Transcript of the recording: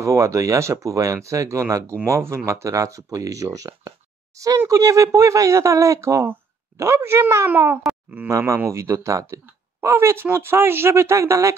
Woła do Jasia pływającego na gumowym materacu po jeziorze. Synku, nie wypływaj za daleko. Dobrze, mamo. Mama mówi do taty. Powiedz mu coś, żeby tak daleko.